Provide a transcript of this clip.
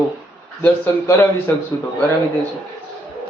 દર્શન કરાવી શકશું તો કરાવી દઈશું.